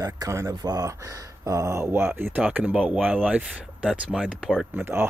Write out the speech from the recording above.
That kind of what you're talking about wildlife, that's my department. I'll